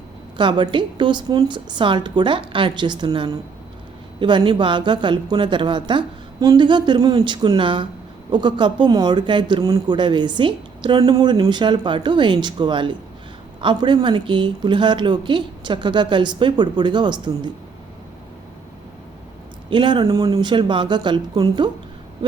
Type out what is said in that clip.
కాబట్టి 2 spoons salt కూడా add చేస్తున్నాను. ఇవన్నీ బాగా కలుపుకున్న తర్వాత ముందుగా తురిమి ఉంచుకున్న ఒక కప్పు మామిడికాయ తురుమును కూడా వేసి 2-3 నిమిషాల పాటు వేయించుకోవాలి. అప్పుడే మనకి పులిహోరలోకి చక్కగా కలిసిపోయి పొడి పొడిగా వస్తుంది. ఇలా 2-3 నిమిషాలు బాగా కలుపుకుంటూ.